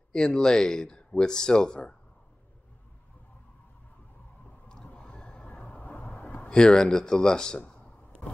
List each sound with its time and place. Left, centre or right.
0.1 s speech: centre
4.9 s a sound: centre
6.5 s speech: centre